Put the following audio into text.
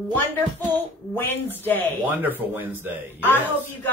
Wonderful Wednesday. Wonderful Wednesday. Yes. I hope you guys.